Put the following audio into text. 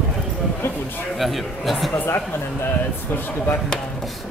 Glückwunsch. Ja, hier. Was sagt man denn da als frisch gebackener?